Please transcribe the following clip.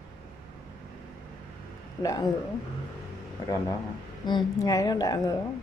Đảo ngửa. Ở đoạn đó hả? Ừ, ngay nó đảo ngửa.